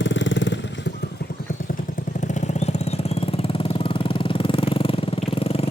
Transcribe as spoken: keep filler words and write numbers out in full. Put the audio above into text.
(no speech)